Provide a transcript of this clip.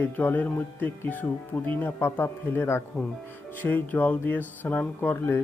জলের মধ্যে কিছু পুদিনা পাতা ফেলে রাখুন। সেই জল দিয়ে স্নান করলে।